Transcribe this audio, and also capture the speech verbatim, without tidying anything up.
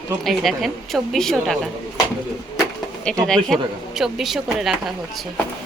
এই দেখেন, চব্বিশশো টাকা। এটা দেখেন, চব্বিশশো করে রাখা হচ্ছে।